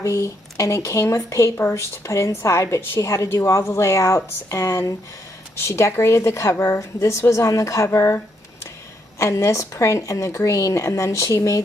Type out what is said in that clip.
And it came with papers to put inside, but she had to do all the layouts and she decorated the cover. This was on the cover, and this print and the green, and then she made